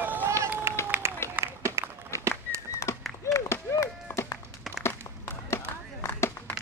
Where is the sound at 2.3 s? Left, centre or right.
Right.